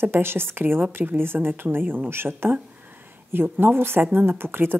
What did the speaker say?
Се беше скрила при влизането на юношата и отново седна на покритата.